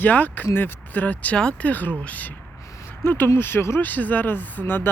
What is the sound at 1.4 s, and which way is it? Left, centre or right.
Speech, centre.